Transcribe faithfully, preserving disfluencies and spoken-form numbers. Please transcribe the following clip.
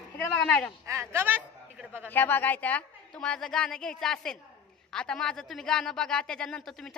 इकडे बघा मॅडम. हा, गबास इकडे बघा. ह्या बघा त्या, तुम्हाला जर गाणं घ्यायचं असेल, आता माझं तुम्ही गाणं बघा, त्याच्यानंतर तुम्ही.